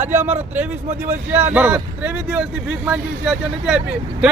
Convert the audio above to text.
આજે અમારો 23મો દિવસ છે અને 23 દિવસથી ભીખ માંગી છે, આજે નથી આપી.